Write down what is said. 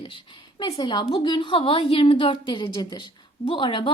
Mesela bugün hava 24 derecedir. Bu araba